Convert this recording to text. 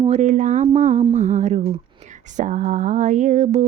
મોરલામાં મારો સાયબો.